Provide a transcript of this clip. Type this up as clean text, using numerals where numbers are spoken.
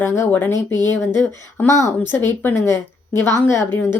உடனே பிஏ வந்து அம்மா ஒரு நிமிஷம் வெயிட் பண்ணுங்க, இங்கே வாங்க அப்படின்னு வந்து.